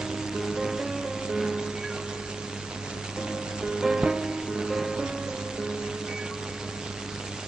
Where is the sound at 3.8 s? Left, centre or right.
Centre.